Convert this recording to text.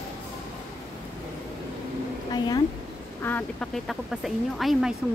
Ayan. At ipakita ko pa sa inyo. Ay, may